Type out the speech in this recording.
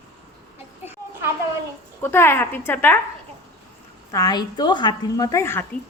ছাতা বানিয়েছি। কোথায় হাতির ছাতা? তাই তো, হাতির মাথায় হাতির।